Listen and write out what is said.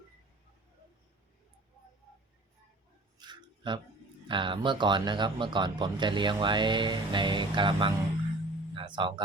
ครับ เมื่อก่อนนะครับ เมื่อก่อนผมจะเลี้ยงไว้ในกระมัง สอง